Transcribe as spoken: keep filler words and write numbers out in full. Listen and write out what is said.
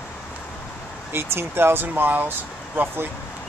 eighteen thousand miles, roughly.